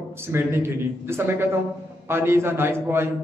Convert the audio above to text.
समेटने के लिए। जैसा मैं कहता हूँ, Ali is a nice boy।